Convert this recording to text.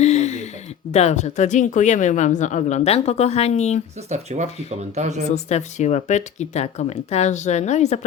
Tak. Dobrze, to dziękujemy Wam za oglądanko, kochani. Zostawcie łapki, komentarze. Zostawcie łapeczki, komentarze. No i zapraszamy.